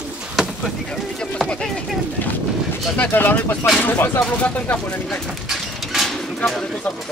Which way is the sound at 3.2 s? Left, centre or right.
Left.